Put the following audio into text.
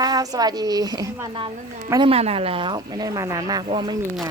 บสวัสดี ไม่มานานแล้วนะ ไม่ได้มานานแล้ว ไม่ได้มานานมากเพราะว่าไม่มีงาน